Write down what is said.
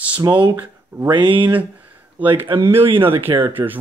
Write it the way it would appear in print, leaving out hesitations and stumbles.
Smoke, Rain, like a million other characters.